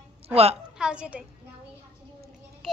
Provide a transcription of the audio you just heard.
What? How's your day?